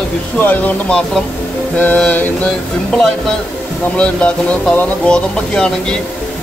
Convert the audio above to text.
വിഷു ആയതുകൊണ്ട് മാത്രം ഇന്ന് സിമ്പിളായിട്ട് നമ്മൾ ഉണ്ടാക്കുന്നത്. സാധാരണ ഗോതമ്പൊക്കെ ആണെങ്കിൽ